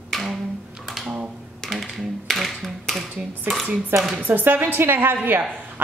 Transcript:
11, 12, 13, 14, 15, 16, 17. So 17 I have here.